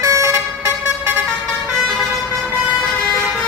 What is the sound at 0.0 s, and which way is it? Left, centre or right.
Vehicle, right.